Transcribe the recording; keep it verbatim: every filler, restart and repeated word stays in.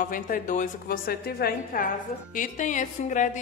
noventa e dois, o que você tiver em casa. E tem esse ingrediente.